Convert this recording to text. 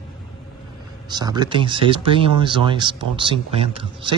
Sabre tem 6 pinhões, ponto 50.